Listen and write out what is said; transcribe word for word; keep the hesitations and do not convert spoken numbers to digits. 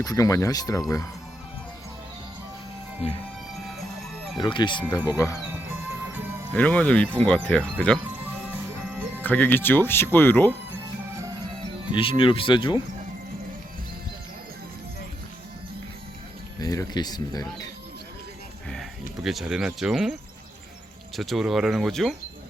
구경 많이 하시더라고요. 예. 이렇게 있습니다. 뭐가 이런 건 좀 이쁜 것 같아요. 그죠? 가격 있죠? 십구 유로, 이십 유로 비싸죠? 네, 이렇게 있습니다. 이렇게 예, 이쁘게 잘 해놨죠? 저쪽으로 가라는 거죠?